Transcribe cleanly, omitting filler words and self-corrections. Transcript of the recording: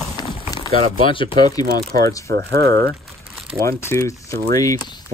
Got a bunch of Pokemon cards for her. 1, 2, 3,